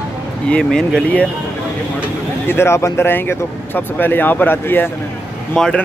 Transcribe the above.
ये मेन गली है, इधर आप अंदर आएंगे तो सबसे पहले यहाँ पर आती है मॉडर्न।